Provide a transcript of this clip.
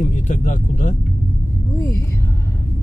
И тогда куда? Ну и.